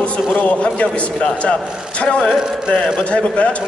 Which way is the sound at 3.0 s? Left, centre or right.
Left.